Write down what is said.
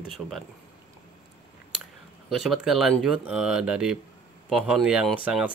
Sobat. Oke sobat, kita lanjut dari pohon yang sangat